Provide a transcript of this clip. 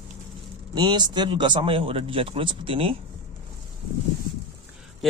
Ini setir juga sama ya, udah dijahit kulit seperti ini. Ini